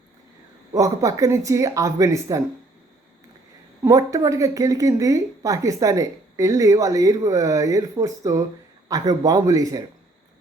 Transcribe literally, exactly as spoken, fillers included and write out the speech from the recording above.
ఒక పక్క నుంచి ఆఫ్ఘనిస్తాన్. మొట్టమొదటిగా కెలికింది పాకిస్తానే. వెళ్ళి వాళ్ళ ఎయిర్ ఎయిర్ ఫోర్స్తో అక్కడ బాంబులు వేశారు.